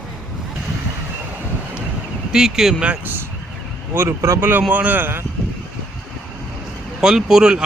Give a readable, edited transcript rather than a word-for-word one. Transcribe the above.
TK Maxx ஒரு பிரபலமான பல்பொருள்.